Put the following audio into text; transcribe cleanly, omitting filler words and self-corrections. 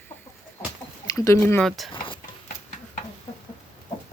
Домінат.